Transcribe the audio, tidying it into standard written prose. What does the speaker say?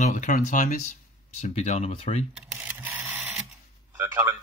Know what the current time is? Simply dial number 3. The current